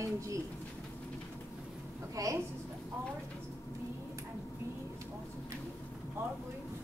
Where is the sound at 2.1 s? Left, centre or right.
Right.